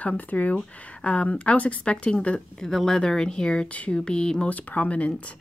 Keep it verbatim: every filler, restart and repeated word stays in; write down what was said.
Come through. Um, I was expecting the, the leather in here to be most prominent.